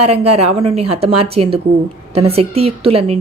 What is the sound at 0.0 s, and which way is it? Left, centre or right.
A woman's voice, right.